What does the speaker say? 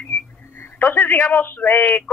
Entonces, digamos,